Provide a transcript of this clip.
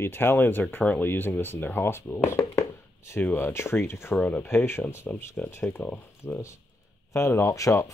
The Italians are currently using this in their hospitals to treat corona patients. I'm just going to take off this. Found an op shop.